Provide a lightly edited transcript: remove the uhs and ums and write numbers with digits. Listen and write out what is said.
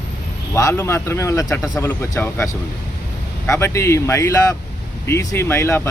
వాళ్ళు మాత్రమే వాళ్ళ చట్టసభలకు వచ్చే అవకాశం ఉంది. కాబట్టి ఈ బీసీ మహిళా.